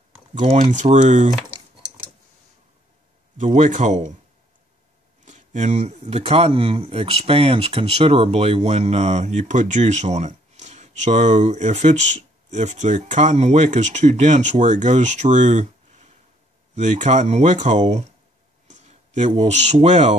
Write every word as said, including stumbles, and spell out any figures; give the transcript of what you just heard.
going through the wick hole. And the cotton expands considerably when uh, you put juice on it. So if it's if the cotton wick is too dense where it goes through the cotton wick hole, it will swell.